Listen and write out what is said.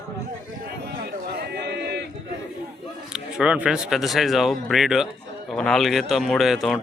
చూడండి ఫ్రెండ్స్, పెద్ద సైజు ఆవు, బ్రీడ్. ఒక 4 ఈత 3 ఈత.